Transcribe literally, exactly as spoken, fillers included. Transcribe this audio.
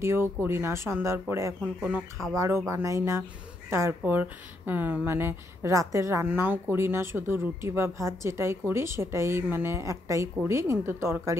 Video করি না। সন্ধ্যার পরে এখন কোনো খাবারও বানাই না, তারপর মানে রাতের রান্নাও করি না, শুধু রুটি বা ভাত যেটাই করি সেটাই মানে একটাই করি, কিন্তু তরকারি।